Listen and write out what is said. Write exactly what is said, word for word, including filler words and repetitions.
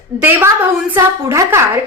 देवाभाऊंचा पुढाकार.